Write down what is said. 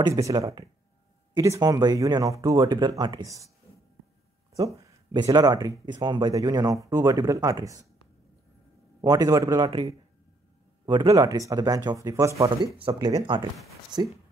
What is basilar artery? It is formed by union of two vertebral arteries. So, basilar artery is formed by the union of two vertebral arteries. What is vertebral artery? Vertebral arteries are the branch of the first part of the subclavian artery. See,